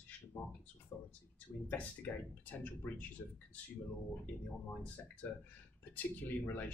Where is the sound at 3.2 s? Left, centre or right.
Left.